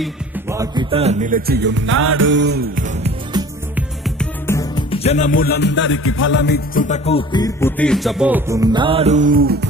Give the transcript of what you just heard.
వాకిట నిలిచియున్నాడు. జనములందరికి ఫలమిచ్చుటకు తీర్పు తీర్చబోతున్నాడు.